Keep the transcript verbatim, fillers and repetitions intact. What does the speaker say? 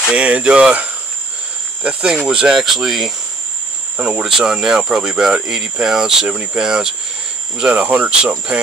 And uh, that thing was actually, I don't know what it's on now, probably about eighty pounds, seventy pounds. It was at a hundred something pounds.